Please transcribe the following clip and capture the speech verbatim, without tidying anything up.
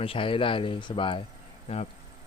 มาใช้ได้เลยสบายนะครับ